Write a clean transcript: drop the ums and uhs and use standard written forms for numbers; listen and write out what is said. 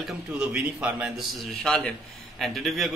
Welcome to the Vini Pharma, and this is Vishal here, and today we are